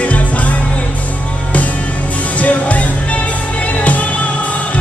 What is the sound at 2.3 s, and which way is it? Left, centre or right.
Music, left.